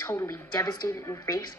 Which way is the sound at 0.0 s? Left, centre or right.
Left.